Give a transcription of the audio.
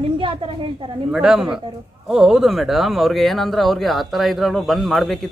ನಿಮ್ಗೆ ಆ ಥರ ಹೇಳ್ತಾರಾ ನಿಮ್ಮ ಮೇಡಮ್? ಕಾರ್ಪೊರೇಟರು? ಓ ಹೌದು ಮೇಡಮ್, ಅವ್ರಿಗೆ ಏನಂದ್ರೆ ಅವ್ರಿಗೆ ಆ ಥರ ಇದ್ರಲ್ಲೂ ಬಂದ್ ಮಾಡಬೇಕಿತ್ತು.